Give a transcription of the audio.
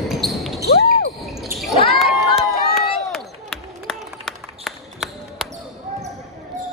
Woo! Nice, Monty!